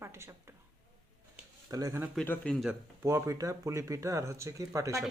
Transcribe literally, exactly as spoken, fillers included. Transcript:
পাটিসাপটা। তাহলে এখানে পিঠা তিন জাত, পোয়া পিঠা, পুলি পিঠা আর হচ্ছে কি পাটিসাপটা।